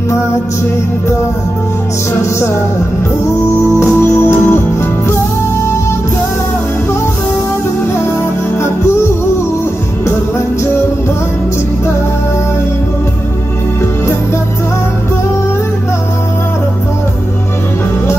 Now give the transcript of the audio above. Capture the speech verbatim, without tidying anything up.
Cinta sesalmu. Bagaimana dengan aku terlanjur mencintaimu yang datang beri harapan.